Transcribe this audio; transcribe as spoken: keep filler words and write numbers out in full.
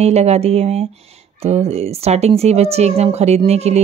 ही लगा दिए हुए हैं। तो स्टार्टिंग से ही बच्चे एकदम ख़रीदने के लिए।